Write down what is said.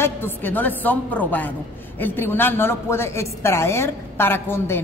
Que no le son probados, el tribunal no lo puede extraer para condenar.